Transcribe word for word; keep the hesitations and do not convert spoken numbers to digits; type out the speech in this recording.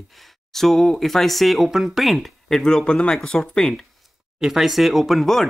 So if I say open Paint, it will open the Microsoft Paint. If I say open Word,